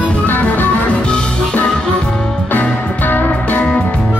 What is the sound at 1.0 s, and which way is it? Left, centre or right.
Music, left.